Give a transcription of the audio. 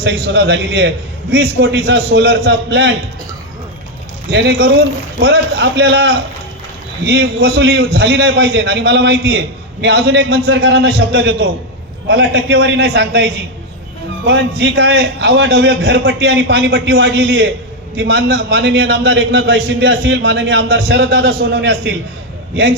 सही सुद्धा झालेली आहे. 20 कोटीचा सोलरचा प्लॅन्ट, जेणेकरून परत आपल्याला ही वसुली झाली नाही पाहिजे. आणि मला माहिती आहे, मी अजून एक मंचरकरांना शब्द देतो, मला टक्केवारी नाही सांगता यायची, पण जी काय आवाढव्य घरपट्टी आणि पाणीपट्टी वाढलेली आहे ती माननीय नामदार एकनाथभाई शिंदे असतील, माननीय आमदार शरददादा सोनवणे असतील, यांच्या.